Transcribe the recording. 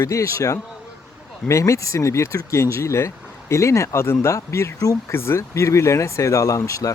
Köyde yaşayan Mehmet isimli bir Türk genciyle Elene adında bir Rum kızı birbirlerine sevdalanmışlar.